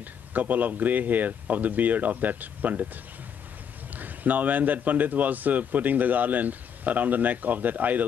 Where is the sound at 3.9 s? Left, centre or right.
Right.